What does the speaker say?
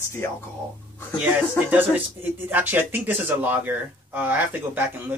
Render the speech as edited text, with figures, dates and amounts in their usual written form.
It's the alcohol. Yes, it does. Actually, I think this is a lager. I have to go back and look.